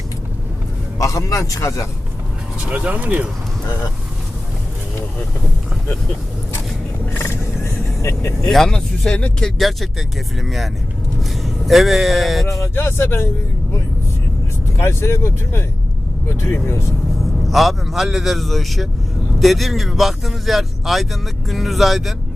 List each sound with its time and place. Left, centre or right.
0.9 s a man's voice: left
2.6 s speech: right
7.0 s vehicle: left
8.4 s speech: centre
9.6 s speech: centre
12.5 s a man's voice: left
12.7 s speech: left
14.8 s speech: left
17.5 s speech: centre